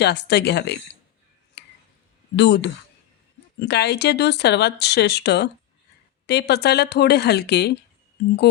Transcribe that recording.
जास्त घ्यावे. दूध. गाईचे दूध सर्वात श्रेष्ठ. ते पचायला थोडे हलके, गोड.